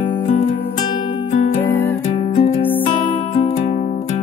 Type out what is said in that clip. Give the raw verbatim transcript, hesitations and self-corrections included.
There,